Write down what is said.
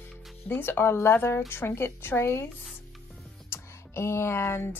These are leather trinket trays, and